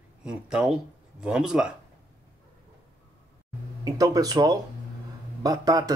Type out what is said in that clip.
Então, vamos lá. Então, pessoal, batata.